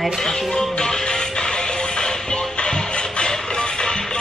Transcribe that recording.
Air putih.